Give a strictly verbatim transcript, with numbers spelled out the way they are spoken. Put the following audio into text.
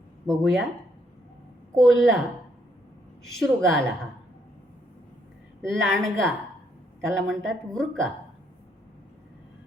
बघूया. कोल्हा शृगालः, लांडगा त्याला म्हणतात वृका.